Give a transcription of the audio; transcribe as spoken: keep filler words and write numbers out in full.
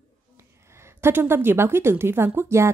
Theo Trung tâm Dự báo Khí tượng Thủy văn Quốc gia,